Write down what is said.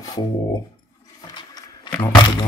Not the